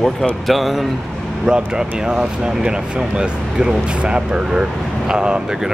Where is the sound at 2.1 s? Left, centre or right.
Centre.